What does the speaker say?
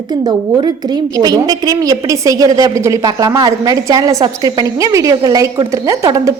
இந்த ஒரு க்ரீம். இப்போ இந்த க்ரீம் எப்படி செய்கிறது அப்படின்னு சொல்லி பார்க்கலாமா? அதுக்கு முன்னாடி சேனலை சப்ஸ்கிரைப் பண்ணிக்கங்க, வீடியோக்கு லைக் கொடுத்துருங்க, தொடர்ந்து.